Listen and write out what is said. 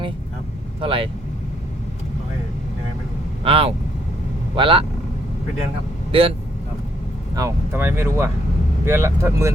นี่ ครับ เท่าไหร่ เขาให้ยังไงไม่รู้ อ้าววันละ เป็นเดือนครับ เดือน ครับ เอ้าทำไมไม่รู้อ่ะ เดือนละหมื่น